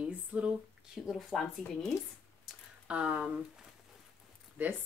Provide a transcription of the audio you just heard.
These little cute little flouncy thingies. This